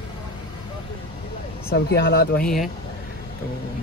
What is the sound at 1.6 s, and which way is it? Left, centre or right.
Speech, left.